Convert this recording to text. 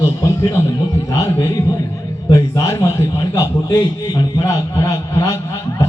પંખીડાને મોટી ઝાર વેરી હોય ને તો એ ઝારમાંથી ફણકા ફૂટે અને ફડાક ફડાક ફડાક.